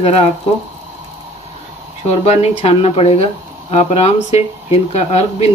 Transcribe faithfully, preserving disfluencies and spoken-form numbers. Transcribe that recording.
ज़रा आपको शोरबा नहीं छानना पड़ेगा, आप आराम से इनका अर्क भी।